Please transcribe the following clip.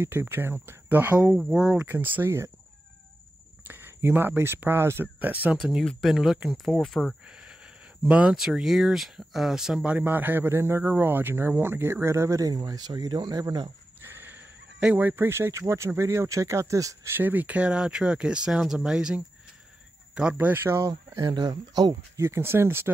YouTube channel. The whole world can see it. You might be surprised that that's something you've been looking for for months or years. Somebody might have it in their garage and they're wanting to get rid of it anyway, so you don't never know. Anyway, appreciate you watching the video. Check out this Chevy Cat Eye truck. It sounds amazing. God bless y'all. And oh, you can send the stuff.